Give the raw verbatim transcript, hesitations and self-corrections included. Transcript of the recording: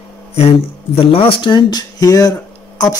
And the last end here up.